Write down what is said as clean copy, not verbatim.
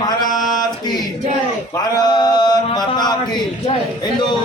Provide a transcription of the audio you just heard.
महाराज की जय. भारत माता की जय. हिंदू.